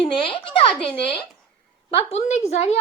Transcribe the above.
Dene, bir daha dene. Bak bunu ne güzel.